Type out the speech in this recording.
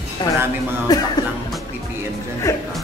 Maraming mga baklang mag-PPM dyan, di ba?